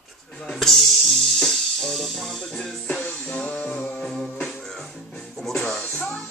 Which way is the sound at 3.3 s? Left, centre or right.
Left.